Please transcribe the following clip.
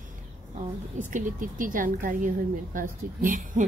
और इसके लिए जितनी जानकारी है मेरे पास, तो इतनी।